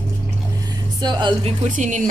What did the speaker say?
So I'll be putting in